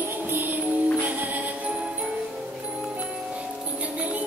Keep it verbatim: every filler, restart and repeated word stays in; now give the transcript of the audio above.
Tienda. Cuenta una.